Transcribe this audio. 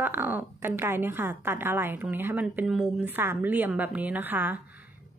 ก็เอากรรไกรเนี่ยค่ะ ตัดอะไหล่ตรงนี้ให้มันเป็นมุมสามเหลี่ยมแบบนี้นะคะ